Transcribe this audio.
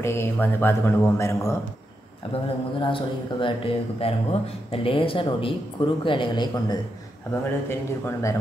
வந்து பார்த்து கொண்டு போவோம் பாருங்கோ. அப்போ எங்களுக்கு முதலாக சொல்லியிருக்க பாருங்கோ, இந்த லேசர் ஒளி குறுக்கு அலைகளை கொண்டது. அப்போ எங்களுக்கு தெரிஞ்சிருக்கணும் பாருங்க.